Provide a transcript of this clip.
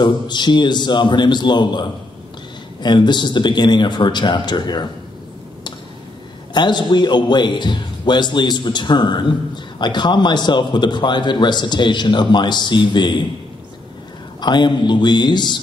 So she is, her name is Lola, and this is the beginning of her chapter here. As we await Wesleigh's return, I calm myself with a private recitation of my CV. I am Louise,